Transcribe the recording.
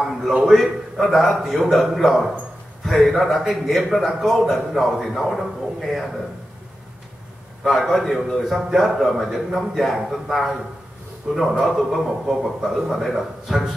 Lũi, nó đã chịu đựng rồi, thì nó đã cái nghiệp nó đã cố định rồi thì nói nó cũng không nghe được. Rồi có nhiều người sắp chết rồi mà vẫn nắm vàng trên tay. Tôi nói hồi đó tôi có một cô Phật tử mà đây là thật.